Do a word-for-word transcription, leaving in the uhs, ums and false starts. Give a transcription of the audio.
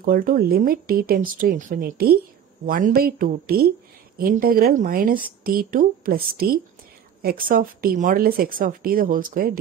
Equal to limit t tends to infinity one by two t integral minus t to plus t x of t modulus x of t the whole square.